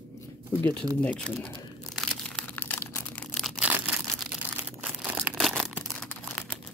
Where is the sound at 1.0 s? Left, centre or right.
Centre.